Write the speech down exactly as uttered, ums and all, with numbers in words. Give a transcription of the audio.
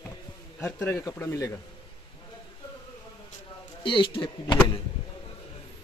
हर तरह का कपड़ा मिलेगा। ये इस टाइप की डिजाइन है।